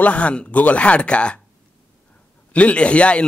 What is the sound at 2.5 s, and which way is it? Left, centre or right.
Speech, left.